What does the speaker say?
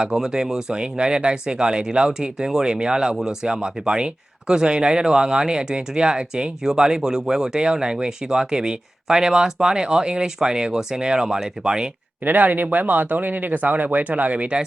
ဂိုးမသွင်းဘူးဆိုရင် United တိုက်စစ်ကလည်းဒီလောက်ထိသွင်းဂိုးတွေမရတော့ဘူးလို့ဆိုရမှာဖြစ်ပါတယ်။အခုဆိုရင် United တို့ဟာ9နှစ်အတွင်းဒုတိယအကြိမ် Europa League ဗိုလ်လုပွဲကိုတက်ရောက်နိုင်ခွင့်ရှိသွားခဲ့ပြီး Final မှာ Spurs နဲ့ All English Final ကိုဆင်နွှဲရတော့မှာလည်းဖြစ်ပါတယ်။ United ဟာဒီနေ့ပွဲမှာ3-4နှစ်ကစားတဲ့ပွဲထွက်လာခဲ့ပြီးတိုက်